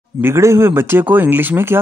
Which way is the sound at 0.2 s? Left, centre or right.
Right.